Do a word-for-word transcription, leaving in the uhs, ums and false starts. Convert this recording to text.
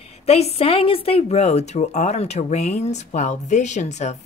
They sang as they rode through autumn terrains, while visions of